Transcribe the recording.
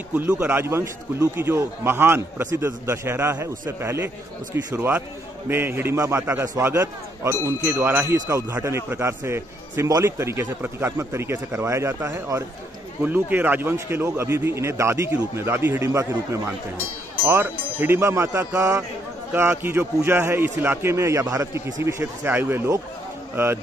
कुल्लू का राजवंश, कुल्लू की जो महान प्रसिद्ध दशहरा है, उससे पहले उसकी शुरुआत में हिडिंबा माता का स्वागत और उनके द्वारा ही इसका उद्घाटन एक प्रकार से सिंबॉलिक तरीके से, प्रतीकात्मक तरीके से करवाया जाता है। और कुल्लू के राजवंश के लोग अभी भी इन्हें दादी के रूप में, दादी हिडिंबा के रूप में मानते हैं। और हिडिंबा माता की जो पूजा है इस इलाके में या भारत के किसी भी क्षेत्र से आए हुए लोग।